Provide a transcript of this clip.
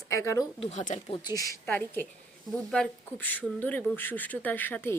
11/2025 তারিখে বুধবার খুব সুন্দর এবং সুষ্ঠুতার সাথে।